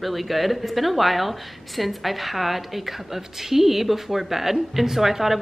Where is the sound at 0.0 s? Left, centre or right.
Centre.